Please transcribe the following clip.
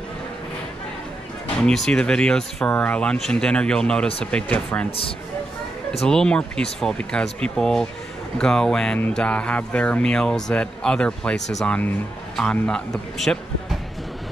When you see the videos for lunch and dinner, you'll notice a big difference. It's a little more peaceful because people go and have their meals at other places on the ship.